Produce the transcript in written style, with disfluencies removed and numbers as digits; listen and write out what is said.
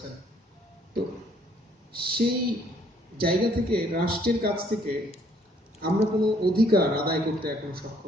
তো সেই জায়গা থেকে রাষ্ট্রের কাছ থেকে আমরা কোনো অধিকার আদায় করতে এখন সক্ষম।